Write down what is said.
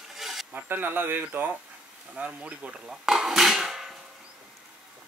Mutton நல்லா வேகட்டும், கொஞ்ச நேரம் மூடி போட்டுடலாம்.